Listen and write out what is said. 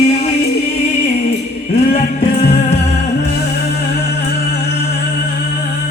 ละเด้อ